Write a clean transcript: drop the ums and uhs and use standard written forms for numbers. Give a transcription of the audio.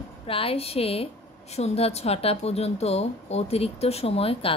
প্রায় সে সন্ধ্যা 6টা পর্যন্ত অতিরিক্ত সময় কাজ।